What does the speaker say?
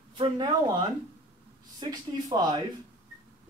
From now on, 65